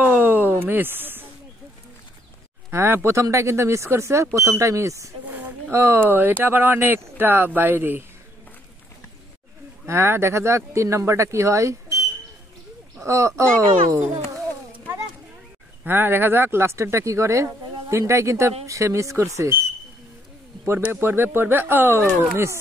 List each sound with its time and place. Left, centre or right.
0.0 s a sound: right
2.7 s speech: right
5.2 s a sound: right
5.7 s speech: right
6.0 s speech: right
9.8 s speech: right
15.8 s speech: right
20.8 s speech: right